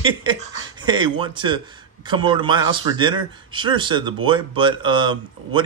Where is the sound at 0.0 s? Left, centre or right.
Centre.